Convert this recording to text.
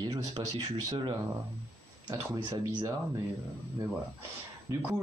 Je sais pas si je suis le seul à trouver ça bizarre, mais voilà. Du coup,